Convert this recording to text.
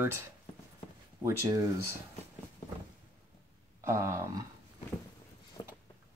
Which is